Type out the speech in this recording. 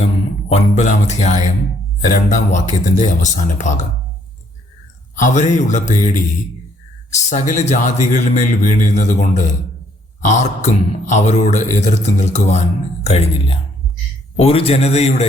9-ാം അധ്യായം 2-ാം വാക്യത്തിന്റെ അവസാന ഭാഗം. അവരെയുള്ള പേടി സകല ജാതികളുമേൽ വീണിരുന്നതുകൊണ്ട് ആർക്കും അവരോട് എതിർത്ത് നിൽക്കുവാൻ കഴിഞ്ഞില്ല. ഒരു ജനതയുടെ